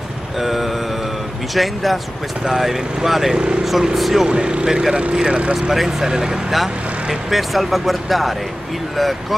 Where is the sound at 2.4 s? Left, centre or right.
Centre.